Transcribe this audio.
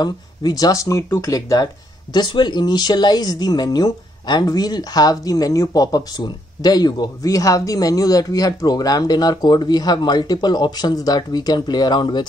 We just need to click that. This will initialize the menu and we'll have the menu pop up soon. There you go. We have the menu that we had programmed in our code. We have multiple options that we can play around with.